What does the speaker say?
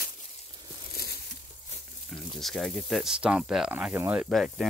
I just gotta get that stump out and I can let it back down.